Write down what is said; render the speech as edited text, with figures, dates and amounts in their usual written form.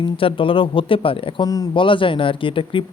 $3-4 হতে পারে, এখন বলা যায় না আর কি, এটা।